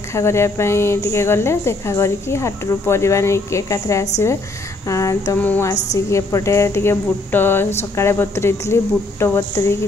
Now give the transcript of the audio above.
ଦେଖା କରିବା ପାଇଁ ଟିକେ ଗଲେ, ଦେଖା କରିକି ହାଟରୁ ପରିବା ନେଇକି ଏକାଥରେ ଆସିବେ। ତ ମୁଁ ଆସିକି ଏପଟେ ଟିକେ ବୁଟ ସକାଳେ ବତୁରେଇଥିଲି, ବୁଟ ବତୁରେଇକି।